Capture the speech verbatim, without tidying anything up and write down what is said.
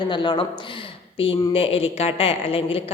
നല്ലോണം പിന്നെ എലിക്കാട്ടെ അല്ലെങ്കിൽ.